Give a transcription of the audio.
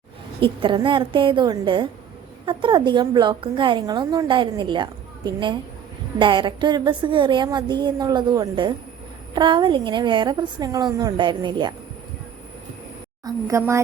ഇത്ര നേരത്തെ ആയതുകൊണ്ട് അത്ര അധികം ബ്ലോക്കും കാര്യങ്ങളൊന്നും ഉണ്ടായിരുന്നില്ല. പിന്നെ ഡയറക്റ്റ് ഒരു ബസ് കയറിയാൽ മതി എന്നുള്ളത് കൊണ്ട് ട്രാവലിങ്ങിന് വേറെ പ്രശ്നങ്ങളൊന്നും ഉണ്ടായിരുന്നില്ല. അങ്കമാലി.